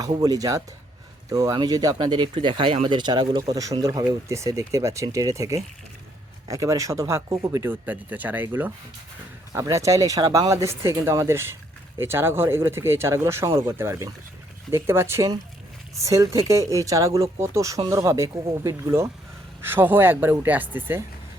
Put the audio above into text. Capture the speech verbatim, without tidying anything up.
বাহুবলী জাত। তো আমি যদি আপনাদের একটু দেখাই আমাদের চারাগুলো কত সুন্দরভাবে উঠতেছে, দেখতে পাচ্ছেন টেরে থেকে একেবারে শতভাগ কোকোপিটে উৎপাদিত চারা এগুলো। আপনারা চাইলে সারা বাংলাদেশ থেকে কিন্তু আমাদের এই চারাঘর এগুলো থেকে এই চারাগুলো সংগ্রহ করতে পারবেন। দেখতে পাচ্ছেন সেল থেকে এই চারাগুলো কত সুন্দরভাবে কোকোপিটগুলো সহ একবারে উঠে আসতেছে।